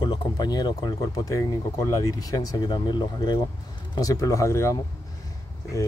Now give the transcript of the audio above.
Con los compañeros, con el cuerpo técnico, con la dirigencia, que también los agrego, no siempre los agregamos.